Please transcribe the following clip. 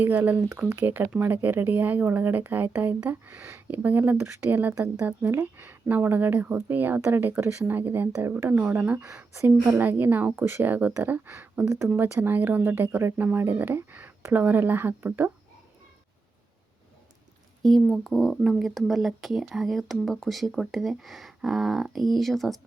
ಅಲ್ಲಲ್ಲಿ ನಿಂತ್ಕೊಂಡು cake cut ಮಾಡೋಕ್ಕೆ ರೆಡಿಯಾಗಿ ಒಳಗಡೆ ಕಾಯ್ತಾ ಇದ್ದ. ಇವಾಗೆಲ್ಲ ದೃಷ್ಟಿ ಎಲ್ಲ ತೆಗ್ದಾದ್ಮೇಲೆ ನಾವು ಒಳಗಡೆ ಹೋದ್ವಿ. ಯಾವ ಥರ ಡೆಕೋರೇಷನ್ ಆಗಿದೆ ಅಂತ ಹೇಳ್ಬಿಟ್ಟು ನೋಡೋಣ. ಸಿಂಪಲ್ಲಾಗಿ ನಾವು ಖುಷಿ ಆಗೋ ಥರ ಒಂದು ತುಂಬ ಚೆನ್ನಾಗಿರೋ ಒಂದು ಡೆಕೋರೇಟ್ನ ಮಾಡಿದ್ದಾರೆ, ಫ್ಲವರೆಲ್ಲ ಹಾಕ್ಬಿಟ್ಟು. ಈ ಮಗು ನಮಗೆ ತುಂಬ ಲಕ್ಕಿ, ಹಾಗೆ ತುಂಬ ಖುಷಿ ಕೊಟ್ಟಿದೆ. ಈಶು ಫಸ್ಟ್.